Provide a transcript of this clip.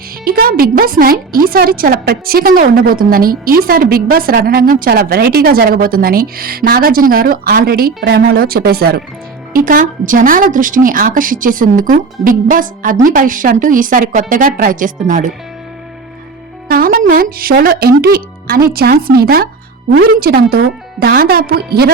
ఇక big boss 9 ఈసారి చాలా ప్రత్యేకంగా ఉండబోతుందని, ఈసారి బిగ్ బాస్ రణరంగం చాలా వెరైటీగా జరగబోతుందని నాగార్జున గారు ఆల్రెడీ ప్రోమోలో చెప్పేశారు. ఇక జనాల దృష్టిని ఆకర్షించేసేందుకు బిగ్ బాస్ అగ్ని పరీక్ష అంటూ ఈసారి కొత్తగా ట్రై చేస్తున్నాడు. కామన్ మ్యాన్ షోలో ఎంట్రీ అనే ఛాన్స్ మీద ఊరించడంతో దాదాపు